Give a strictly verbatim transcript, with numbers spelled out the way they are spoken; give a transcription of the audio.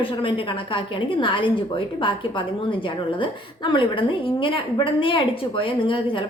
Measurement കണക്കാക്കുകയാണെങ്കിൽ നാലിഞ്ച് പോയിട്ട് ബാക്കി പതിമൂന്ന് ഇഞ്ചാണുള്ളത്. നമ്മളിവിടെ നിന്ന് ഇങ്ങനെ ഇവിടെ നിന്നേ അടിച്ചു പോയാൽ നിങ്ങൾക്ക് ചിലപ്പോൾ.